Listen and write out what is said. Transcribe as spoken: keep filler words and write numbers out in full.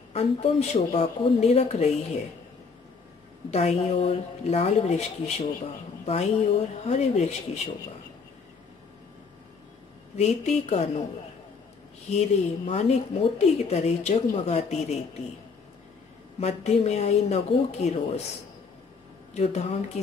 अनुपम शोभा को निरख रही है। दाईं ओर लाल वृक्ष की शोभा, बाईं ओर हरे वृक्ष की शोभा। रेती का नूर, हीरे मानिक मोती की तरह जगमगाती रेती। मध्य में आई नगों की रोस, जो धाम की।